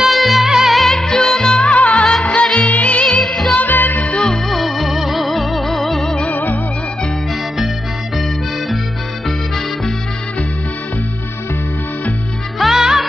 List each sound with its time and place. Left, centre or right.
0.0 s music: centre
0.7 s music: centre
1.6 s music: left
3.2 s music: centre
3.5 s music: left
4.5 s music: centre
6.3 s music: left
12.5 s music: centre